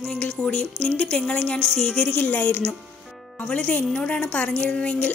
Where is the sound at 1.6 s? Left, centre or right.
Centre.